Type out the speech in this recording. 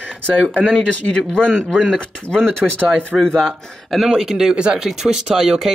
So, and then you just run the twist tie through that, and then what you can do is actually twist tie your